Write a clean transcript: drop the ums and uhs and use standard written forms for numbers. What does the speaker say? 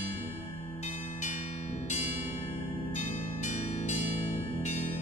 (no speech)